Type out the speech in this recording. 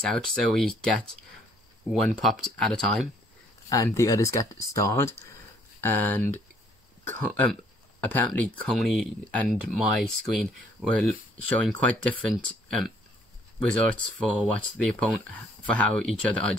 Out, so we get one popped at a time, and the others get starred. And apparently Koney and my screen were showing quite different results for what the opponent, for how each other are